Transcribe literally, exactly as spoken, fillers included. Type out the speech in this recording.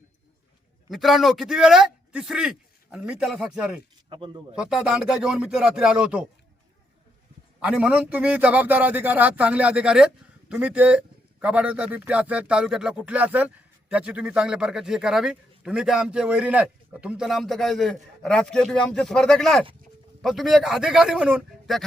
मित्रांनो, किती वेळ आहे? तिसरी. आणि मी त्याला साक्षीदार आहे. स्वतः दांडका घेऊन मी ते रात्री आलो होतो. आणि म्हणून तुम्ही जबाबदार अधिकार आहात, चांगले अधिकारी आहेत तुम्ही. ते कबाडाचा बिबट्या असेल, तालुक्यातला कुठल्या असेल, त्याची तुम्ही चांगल्या प्रकारची हे करावी. तुम्ही काय आमचे वैरी नाही, तुमचं नाम तर काय राजकीय, तुम्ही आमचे स्पर्धक नाही, पण तुम्ही एक अधिकारी म्हणून त्या.